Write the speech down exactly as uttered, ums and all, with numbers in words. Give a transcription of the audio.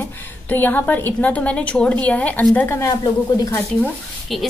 तो यहाँ पर इतना तो मैंने छोड़ दिया है, अंदर का मैं आप लोगों को दिखाती हूँ कि।